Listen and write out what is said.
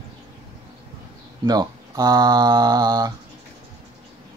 No.